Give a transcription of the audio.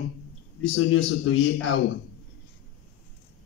Biso nyonso toye awa.